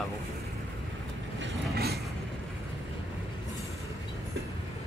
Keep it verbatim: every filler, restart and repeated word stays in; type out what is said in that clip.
Level.